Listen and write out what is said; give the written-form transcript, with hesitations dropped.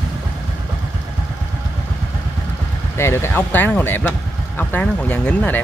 Đây được cái ốc tán nó còn đẹp lắm, ốc tán nó còn vàng ngính là đẹp.